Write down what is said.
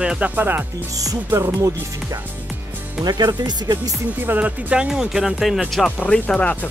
Ad apparati super modificati. Una caratteristica distintiva della Titanium è che è un'antenna già pretarata.